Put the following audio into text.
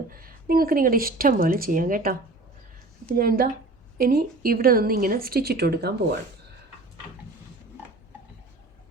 നിങ്ങൾക്ക് നിങ്ങളുടെ ഇഷ്ടം പോലെ ചെയ്യാം കേട്ടോ. അപ്പോൾ ഞാൻ എന്താ ഇനി ഇവിടെ നിന്ന് ഇങ്ങനെ സ്റ്റിച്ച് ഇട്ട് കൊടുക്കാൻ പോവാണ്.